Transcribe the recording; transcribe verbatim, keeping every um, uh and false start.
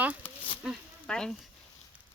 ไป